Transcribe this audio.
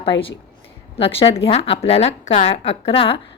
पाहिजे. लक्षात घ्या, आपल्याला 11.